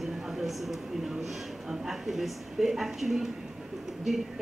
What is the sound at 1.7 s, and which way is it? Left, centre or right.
A woman's voice, centre.